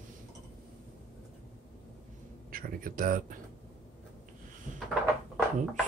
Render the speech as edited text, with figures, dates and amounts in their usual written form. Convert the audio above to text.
Try to get that. Oops.